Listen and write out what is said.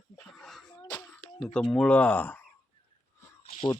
इथं मुळा.